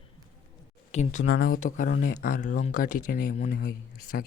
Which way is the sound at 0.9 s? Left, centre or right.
Left.